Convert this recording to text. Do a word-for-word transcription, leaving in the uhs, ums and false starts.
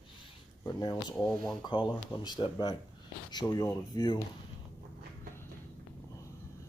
But now it's all one color. Let me step back, show you all the view.